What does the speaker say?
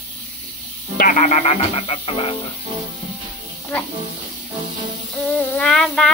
Ba, ba, ba, ba, ba, ba, ba, ba.